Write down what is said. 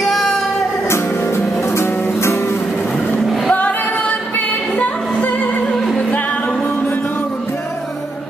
But it would be nothing without a woman or a girl.